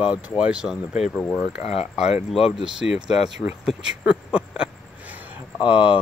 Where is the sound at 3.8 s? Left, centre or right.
Centre.